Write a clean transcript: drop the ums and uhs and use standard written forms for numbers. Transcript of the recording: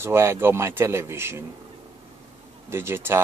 Where I got my television, digital.